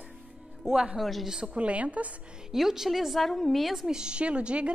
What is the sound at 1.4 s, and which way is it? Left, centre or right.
Speech, right.